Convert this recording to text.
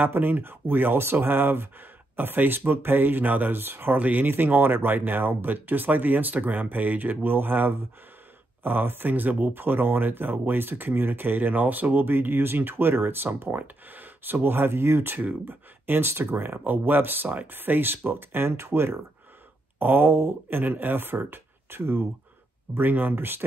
Happening. We also have a Facebook page. Now, there's hardly anything on it right now, but just like the Instagram page, it will have things that we'll put on it, ways to communicate, and also we'll be using Twitter at some point. So we'll have YouTube, Instagram, a website, Facebook, and Twitter, all in an effort to bring understanding.